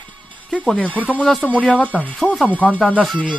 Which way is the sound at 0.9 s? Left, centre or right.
Centre.